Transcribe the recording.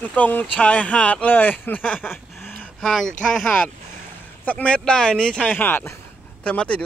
ตรงชายหาดเลยนะ ห่างจากชายหาด สักเมตรได้นี้ชายหาด เธอมาติดอยู่